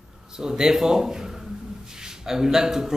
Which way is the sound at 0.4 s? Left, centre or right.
Centre.